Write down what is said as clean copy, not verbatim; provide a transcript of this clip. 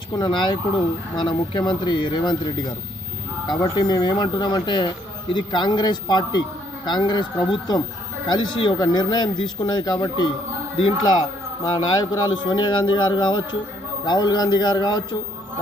తీసుకున్న నాయకుడు మన ముఖ్యమంత్రి రేవంత్ రెడ్డి గారు. కాబట్టి మేము ఏమంటున్నామంటే ఇది కాంగ్రెస్ పార్టీ, కాంగ్రెస్ ప్రభుత్వం కలిసి ఒక నిర్ణయం తీసుకున్నది కాబట్టి దీంట్లో మా నాయకురాలు సోనియా గాంధీ గారు కావచ్చు, రాహుల్ గాంధీ గారు కావచ్చు,